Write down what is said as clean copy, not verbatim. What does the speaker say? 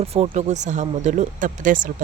ಫೋಟೋಗೂ ಸಹ ಮೊದಲು ತಪ್ಪದೆ ಸ್ವಲ್ಪ.